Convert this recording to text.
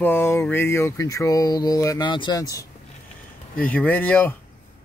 Radio controlled, all that nonsense. Here's your radio.